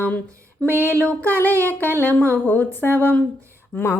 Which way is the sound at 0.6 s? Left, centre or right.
Centre.